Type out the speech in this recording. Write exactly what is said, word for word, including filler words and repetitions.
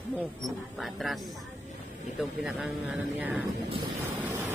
Mo, patras. Itong pinakang ano niya.